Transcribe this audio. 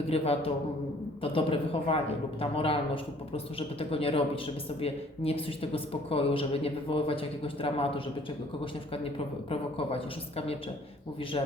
Wygrywa to dobre wychowanie lub ta moralność, lub po prostu, żeby tego nie robić, żeby sobie nie psuć tego spokoju, żeby nie wywoływać jakiegoś dramatu, żeby kogoś na przykład nie prowokować. I szóstka mieczy mówi, że